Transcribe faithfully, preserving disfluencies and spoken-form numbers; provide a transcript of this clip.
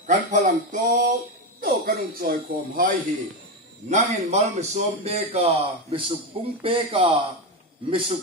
Kan phalang to to kanung choi khom hai hi nangin mal mi som pe ka mi suk pung pe ka mi suk.